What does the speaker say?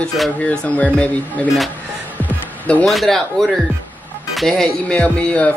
Picture up here somewhere, maybe, maybe not. The one that I ordered, they had emailed me a